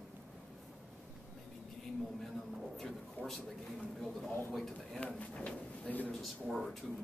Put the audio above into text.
Maybe gain momentum through the course of the game and build it all the way to the end. Maybe there's a score or two.